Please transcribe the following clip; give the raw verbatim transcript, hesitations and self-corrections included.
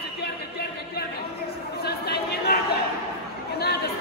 Дергай, дергай, дергай. Не надо! Не надо!